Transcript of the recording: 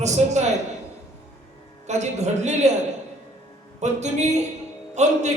प्रसंग आहेत का जे घडलेले आहेत, पण तुम्ही.